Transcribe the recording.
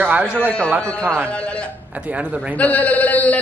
Your eyes are like the leprechaun at the end of the rainbow.